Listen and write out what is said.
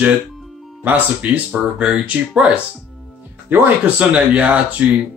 Legit masterpiece for a very cheap price. The only concern that you actually